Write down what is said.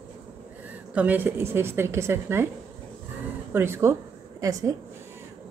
तो हमें इसे इस तरीके से रखना है और इसको ऐसे।